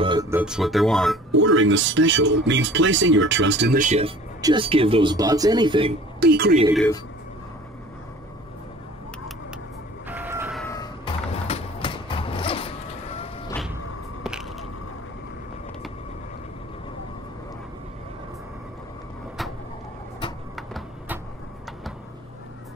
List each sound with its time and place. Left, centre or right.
0.0 s speech: centre
1.4 s a man's voice: right; by 5.9 s centre
6.1 s speech: right
10.0 s vehicle: centre
10.6 s vehicle: centre
14.2 s a sound: centre
20.5 s a sound: centre